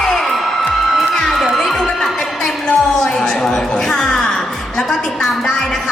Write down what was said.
นี่ไงเดี๋ยวได้ดูกันแบบเต็มๆเลย ใช่ครับ ค่ะ แล้วก็ติดตามได้นะคะ